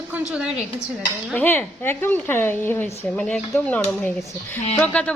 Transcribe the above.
চুলায় রেখেছিলে, তাই না? হ্যাঁ, একদম ইয়ে হয়েছে, মানে একদম নরম হয়ে গেছে। প্রজ্ঞা তো।